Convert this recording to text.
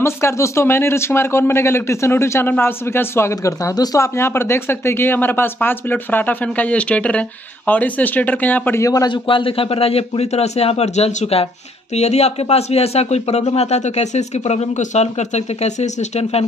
नमस्कार दोस्तों, मैं नीरज कुमार कौन बनेगा electrician YouTube channel में आप सभी का स्वागत करता हूं। दोस्तों आप यहां पर देख सकते हैं कि हमारे पास 5 plate Ferrata fan का ये स्टेटर है और इस स्टेटर के यहाँ पर ये वाला जो कॉइल दिखाई पड़ रहा है ये पूरी तरह से यहाँ पर जल चुका है। तो यदि आपके पास भी ऐसा कोई प्रॉब्लम आता है तो कैसे इसकी प्रॉब्लम को सॉल्व कर सकते हैं, कैसे इस स्टैंड फैन।